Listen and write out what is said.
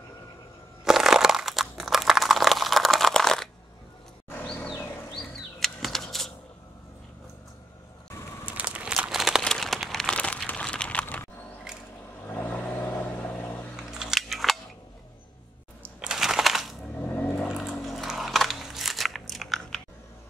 (no speech)